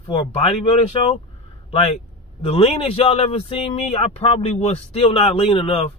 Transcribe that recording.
For a bodybuilding show, like the leanest y'all ever seen me, I probably was still not lean enough.